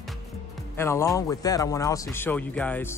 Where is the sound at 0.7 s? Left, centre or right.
Centre.